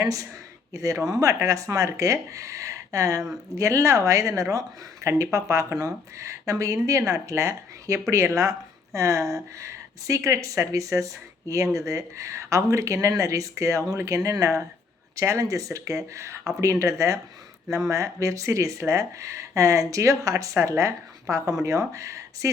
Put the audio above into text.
Friends, இது ரொம்ப அட்டகாசமாக இருக்குது. எல்லா வயதினரும் கண்டிப்பாக பார்க்கணும். நம்ம இந்திய நாட்டில் எப்படியெல்லாம் சீக்ரெட் சர்வீசஸ் இயங்குது, அவங்களுக்கு என்னென்ன ரிஸ்க்கு, அவங்களுக்கு என்னென்ன சேலஞ்சஸ் இருக்குது அப்படின்றத நம்ம வெப் சீரிஸில் ஜியோ ஹாட்ஸ்டாரில் பார்க்க முடியும்.